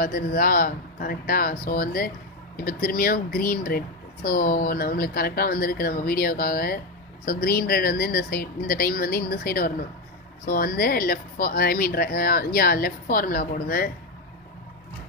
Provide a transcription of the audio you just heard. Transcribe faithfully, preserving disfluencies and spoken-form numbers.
வந்துருதா கரெக்டாக? ஸோ வந்து இப்போ திரும்பியும் green red. So நம்மளுக்கு கரெக்டாக வந்திருக்கு நம்ம வீடியோக்காக. So green red வந்து இந்த சைடு, இந்த டைம் வந்து இந்த சைடு வரணும். ஸோ வந்து left I mean yeah left formula போடுங்க.